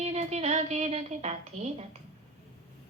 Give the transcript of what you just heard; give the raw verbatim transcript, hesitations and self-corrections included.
Radhe Radhe Radhe Radhe Radhe.